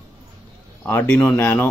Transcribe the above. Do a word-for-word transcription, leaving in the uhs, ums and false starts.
Arduino Nano.